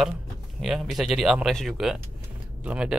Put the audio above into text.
Ya, bisa jadi armrest juga. Dalam ada.